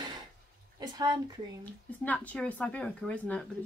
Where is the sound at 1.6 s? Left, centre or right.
Centre.